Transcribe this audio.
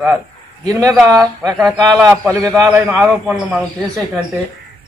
దీని మీద రకరకాల పలు విధాలైన ఆరోపణలు మనం చేసే కంటే.